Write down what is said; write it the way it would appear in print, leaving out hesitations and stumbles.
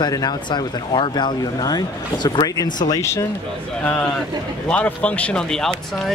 And outside with an R value of 9. So great insulation. A lot of function on the outside.